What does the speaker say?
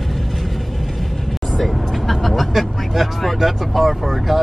State. Oh my God. That's a power for a.